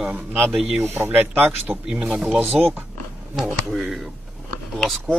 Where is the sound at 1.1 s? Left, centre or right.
Right.